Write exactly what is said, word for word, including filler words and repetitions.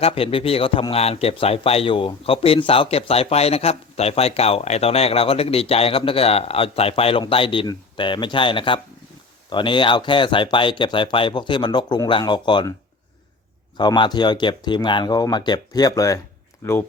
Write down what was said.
ครับเห็นพี่ๆเขาทำงานเก็บสายไฟอยู่เขาปีนเสาเก็บสายไฟนะครับ สายไฟเก่าไอ้ตอนแรกเราก็นึกดีใจครับนึกว่าเอาสายไฟลงใต้ดิน แต่ไม่ใช่นะครับ ตอนนี้เอาแค่สายไฟเก็บสายไฟพวกที่มันรกรุงรังออกก่อน เขามาทยอยเก็บทีมงานเขามาเก็บเพียบเลยดู